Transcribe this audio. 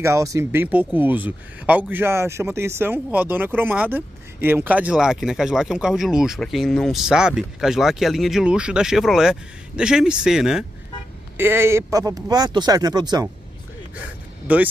Legal, assim, bem pouco uso. Algo que já chama atenção, rodona cromada e é um Cadillac, né? Cadillac é um carro de luxo, pra quem não sabe, Cadillac é a linha de luxo da Chevrolet, da GMC, né? E aí, pá, pá, pá, tô certo, né, produção?